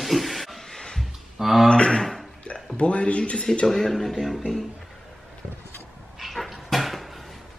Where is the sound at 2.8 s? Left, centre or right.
Left.